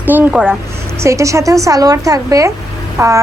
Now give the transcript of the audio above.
Clean করা। So এটার সাথেও সালোয়ার থাকবে। আর